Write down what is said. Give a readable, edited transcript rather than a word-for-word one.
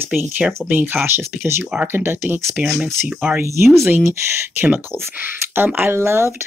Being careful, being cautious, because you are conducting experiments, you are using chemicals. I loved